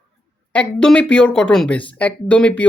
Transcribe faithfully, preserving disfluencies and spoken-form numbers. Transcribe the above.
একদমই pure cotton base, একদমই pure.